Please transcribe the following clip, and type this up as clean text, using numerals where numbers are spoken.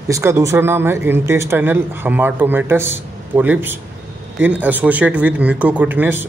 इसका दूसरा नाम है intestinal hamartomatous polyps in associate with mucocutaneous